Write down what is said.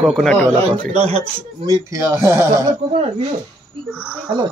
Coconut वाला coffee. Don't have milk here. Chocolate coconut, we have. Hello.